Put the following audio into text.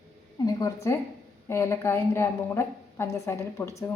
ഇനി കുറച്ച് ഏലക്കായും ഗ്രാമ്പും കൂടെ പഞ്ചസാരയിൽ പൊടിച്ചതും.